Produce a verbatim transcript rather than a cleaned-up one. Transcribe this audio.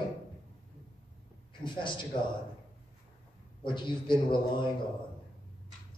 Confess to God what you've been relying on.